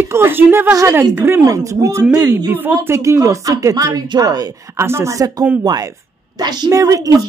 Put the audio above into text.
Because you never had agreement with Mary before taking your secretary Joy as a second wife. Mary is